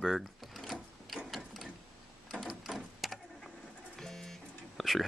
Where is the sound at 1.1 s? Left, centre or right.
Centre.